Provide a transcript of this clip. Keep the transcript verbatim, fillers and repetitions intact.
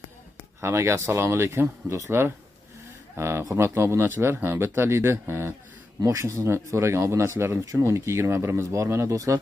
Hammaga assalomu alaykum, do'stlar. Hurmatli obunachilar, bittalikni moshinasini so'ragan obunachilarimiz uchun o'n ikki yigirma birimiz bor mana, do'stlar.